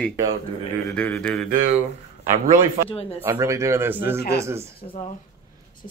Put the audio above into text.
Go do do do do do do do do. I'm really doing this. I'm really doing this. This is all.